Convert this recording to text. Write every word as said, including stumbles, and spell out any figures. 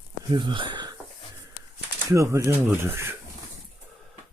Bir bak. Şu yapacağın olacak şu.